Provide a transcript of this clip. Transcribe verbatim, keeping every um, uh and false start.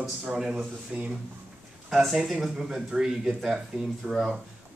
Thrown in with the theme. Uh, same thing with movement three, you get that theme throughout.